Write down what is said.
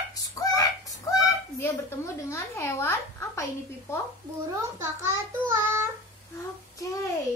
Squawk, squawk. Dia bertemu dengan hewan apa ini, Pipo? Burung kakak tua. Oke.